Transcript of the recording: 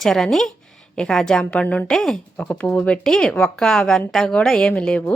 ఇచ్చారని ఇక ఆ జాంపండు ఉంటే ఒక పువ్వు పెట్టి ఒక్క అవంతా కూడా ఏమి లేవు.